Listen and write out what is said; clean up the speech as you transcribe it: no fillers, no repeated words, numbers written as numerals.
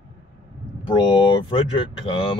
Bror Frederick, come